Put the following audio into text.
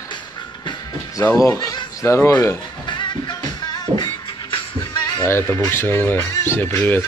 Залог здоровья. А это Буксер ЛВ. Всем привет.